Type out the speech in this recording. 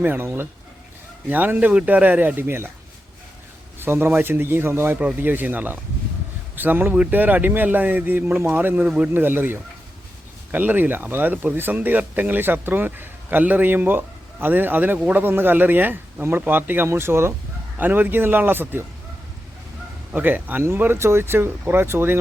അടിമയാണോ നമ്മൾ? ഞാൻ എന്റെ വീട്ടുകാരെ ആരെയും അടിമയല്ല. സ്വന്തമായി ചിന്തിക്കുകയും സ്വന്തമായി പ്രവർത്തിക്കുകയും ചെയ്യുന്ന ആളാണ്. പക്ഷെ നമ്മൾ വീട്ടുകാർ അടിമയല്ല എഴുതി നമ്മൾ മാറി നിന്നത് വീട്ടിന് കല്ലെറിയോ? കല്ലെറിയില്ല. അപ്പോൾ അതായത് പ്രതിസന്ധി ഘട്ടങ്ങളിൽ ശത്രു കല്ലെറിയുമ്പോൾ അതിനെ കൂടെ നിന്ന് കല്ലെറിയാൻ നമ്മൾ പാർട്ടി കമ്മ്യൂണിസ്റ്റ് ബോധം അനുവദിക്കുന്നില്ലാന്നുള്ള സത്യം. ഓക്കെ, അൻവർ ചോദിച്ച കുറേ ചോദ്യങ്ങൾ.